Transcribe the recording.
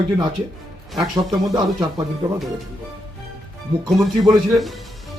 একজন আছে, এক সপ্তাহের মধ্যে আরো 4-5 জনকে আমরা ধরে ফেলবো। মুখ্যমন্ত্রী বলেছিলেন।